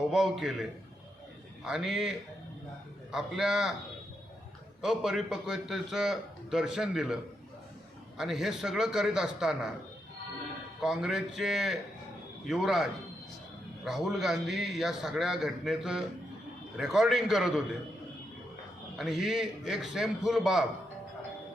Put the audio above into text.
हावभाव केले आणि आपल्या अपरिपक्वतेचं दर्शन दिलं. आणि हे सगळं करीत असताना काँग्रेसचे युवराज राहुल गांधी या सगळ्या घटनेचं रेकॉर्डिंग करत होते आणि ही एक सेमफुल बाब.